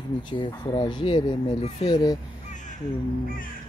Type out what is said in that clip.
Furajere, melifere.